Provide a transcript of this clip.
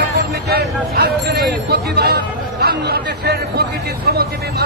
কর্মীদের আজকের এই প্রতিবাদ বাংলাদেশের প্রতিটি শ্রমজীবী।